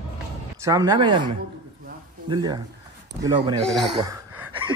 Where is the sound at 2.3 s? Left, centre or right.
Centre.